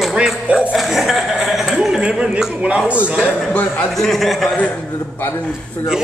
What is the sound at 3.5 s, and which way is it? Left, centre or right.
Speech, left.